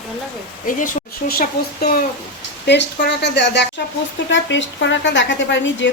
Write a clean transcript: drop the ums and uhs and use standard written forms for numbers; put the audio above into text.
এই যে সর্ষা পোস্ত পেস্ট করাটা দেখা, পোস্তটা পেস্ট করাটা দেখাতে পারিনি।